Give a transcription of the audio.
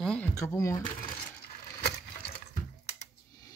Oh, a couple more.